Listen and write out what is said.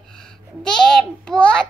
They both